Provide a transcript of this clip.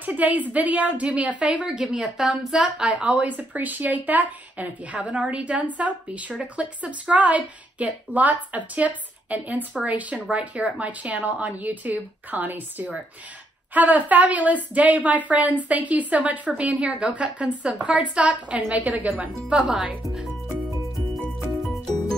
Today's video, do me a favor, give me a thumbs up. I always appreciate that. And if you haven't already done so, be sure to click subscribe. Get lots of tips and inspiration right here at my channel on YouTube, Connie Stewart. Have a fabulous day, my friends. Thank you so much for being here. Go cut some cardstock and make it a good one. Bye-bye.